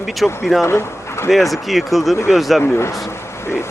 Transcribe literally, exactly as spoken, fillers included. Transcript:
Birçok binanın ne yazık ki yıkıldığını gözlemliyoruz.